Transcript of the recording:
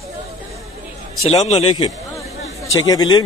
Selamünaleyküm. Çekebilir